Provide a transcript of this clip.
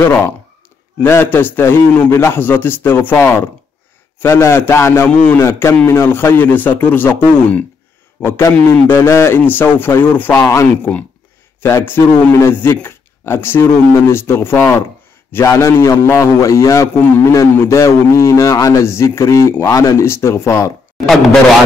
لا تستهينوا بلحظة استغفار، فلا تعلمون كم من الخير سترزقون وكم من بلاء سوف يرفع عنكم. فأكثروا من الذكر، أكثروا من الاستغفار. جعلني الله وإياكم من المداومين على الذكر وعلى الاستغفار. أكبر.